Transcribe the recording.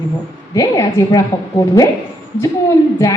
দেই। আজিৰ পৰা সকলোৱে যোন।